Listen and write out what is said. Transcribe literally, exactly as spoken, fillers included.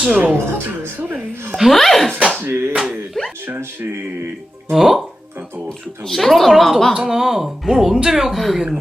싫어. 왜 저래? 사실 시안 씨가 어? 더 좋다고. 그런 말 한 적 봐. 없잖아. 뭘 언제 명확하게 얘기했는데.